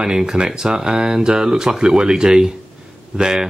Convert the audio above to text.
Line-in connector, and looks like a little LED there.